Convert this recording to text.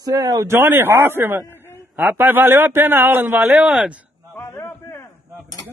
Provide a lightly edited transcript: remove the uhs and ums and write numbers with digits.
Você é o Johnny Hoffman. Rapaz, valeu a pena a aula, não valeu, Anderson? Valeu a pena.